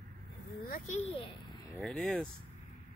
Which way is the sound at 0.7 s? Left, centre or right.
Left.